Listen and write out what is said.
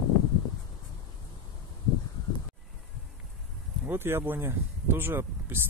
Вот яблоня тоже.